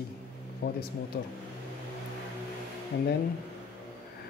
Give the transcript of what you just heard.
For this motor. And then